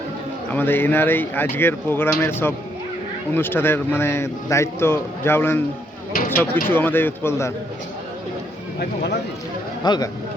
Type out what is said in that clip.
আমাদের এনার এই আজকের প্রোগ্রামের সব অনুষ্ঠানের মানে দায়িত্ব যা বলেন সব কিছু আমাদের উৎপলদা। হ্যাঁ।